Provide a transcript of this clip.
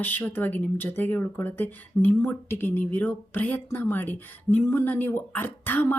ಶಾಶ್ವತವಾಗಿ ನಿಮ್ಮ ಜೊತೆಗೆ ಉಳ್ಕೊಳ್ಳುತ್ತೆ. ನಿಮ್ಮೊಟ್ಟಿಗೆ ನೀವಿರೋ ಪ್ರಯತ್ನ ಮಾಡಿ, ನಿಮ್ಮನ್ನು ನೀವು ಅರ್ಥ.